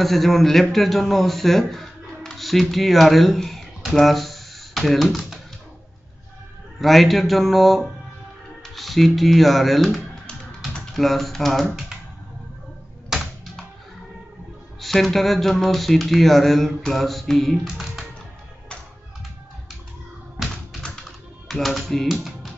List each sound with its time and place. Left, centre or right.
0.0 s speech: centre
6.8 s speech: centre
13.1 s typewriter: centre
14.8 s speech: centre
20.4 s tap: centre
21.5 s speech: centre
22.0 s music: centre